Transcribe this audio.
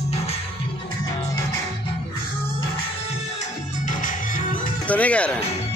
तो नहीं कह रहे हैं।